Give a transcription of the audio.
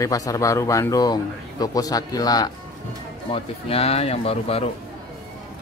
Pasar Baru Bandung, toko Sakila, motifnya yang baru-baru.